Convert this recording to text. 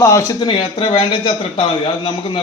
ആവശ്യത്തിന് എത്ര വേണ്ട വെച്ചാൽ അത്ര ഇട്ടാൽ മതി. അത് നമുക്ക്.